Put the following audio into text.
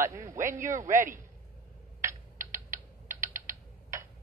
Button when you're ready.